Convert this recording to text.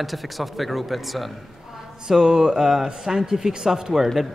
Scientific software group at CERN. So scientific software, that